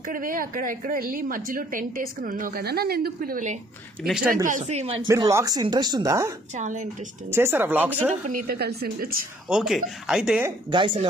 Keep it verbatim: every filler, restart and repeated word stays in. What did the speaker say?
అక్కడవే అక్కడ ఎక్కడ వెళ్ళి మధ్యలో టెంట్ వేసుకుని ఉన్నావు కదా, నన్ను ఎందుకు పిలువలే? నెక్స్ట్ టైం కలిసి మంచిగా. మీరు వ్లాగ్స్ ఇంట్రెస్ట్ ఉందా? చాలా ఇంట్రెస్ట్ ఉంది. చేస్తారా వ్లాగ్స్? అప్పుడు నీతో కలిసి ఉండొచ్చు. ఓకే, అయితే గాయస్.